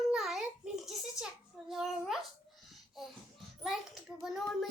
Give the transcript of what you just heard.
Hayat bilgisi çekiyoruz. Like atıp abone olmayı.